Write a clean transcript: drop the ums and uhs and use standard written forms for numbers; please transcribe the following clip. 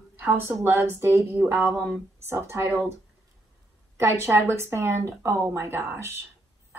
House of Love's debut album, self-titled. Guy Chadwick's band, oh my gosh.